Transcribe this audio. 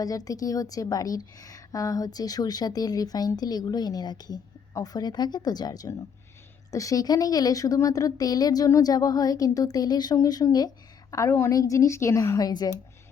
বাজার থেকেই হচ্ছে বাড়ির হচ্ছে সরিষা তেল, রিফাইন তেল এগুলো এনে রাখি, অফারে থাকে তো যার জন্য। তো সেইখানে গেলে শুধুমাত্র তেলের জন্য যাওয়া হয়, কিন্তু তেলের সঙ্গে সঙ্গে আরও অনেক জিনিস কেনা হয়ে যায়।